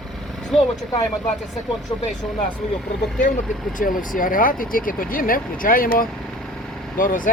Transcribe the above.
Знову чекаємо 20 секунд, щоб вийшов на свою продуктивну, підключили всі агрегати, тільки тоді ми включаємо до розетки.